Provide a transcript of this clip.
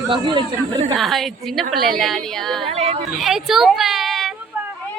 சின்ன பிள்ளை இல்ல ஆலியா. ஏய், சூப்பர்.